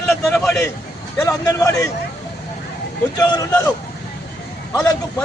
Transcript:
తరబడి ఇలా అంగన్వాడీ ఉద్యోగులు ఉన్నారు. వాళ్ళకు.